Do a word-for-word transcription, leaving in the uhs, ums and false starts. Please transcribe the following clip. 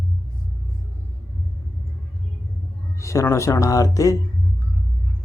ಶರಣು ಶರಣಾರ್ಥಿ.